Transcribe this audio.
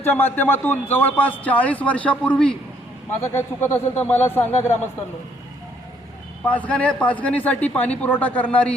माध्यमातून जवळपास 40 वर्षापूर्वी, माझं काय चुकत असेल तर मला सांगा ग्रामस्थांनो, पाचगणीसाठी पाणी पुरवठा करणारी.